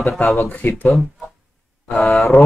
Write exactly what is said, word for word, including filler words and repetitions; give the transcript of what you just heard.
Ba tawag dito? Uh,